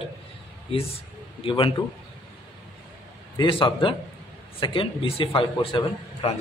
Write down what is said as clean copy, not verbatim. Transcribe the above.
Is given to base of the second BC547 transistor.